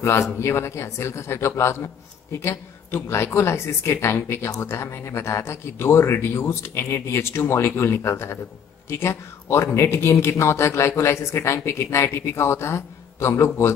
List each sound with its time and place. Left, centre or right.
0.4 s speech: left